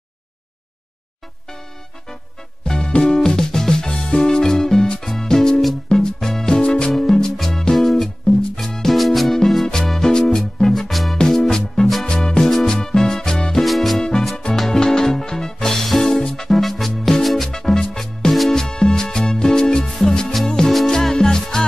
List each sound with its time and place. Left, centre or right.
3.0 s music: centre
13.7 s music: centre
14.3 s music: centre
17.5 s music: centre